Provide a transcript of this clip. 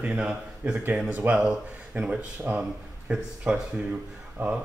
Athena is a game as well, in which kids try to